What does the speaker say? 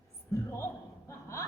Скромний, багатий.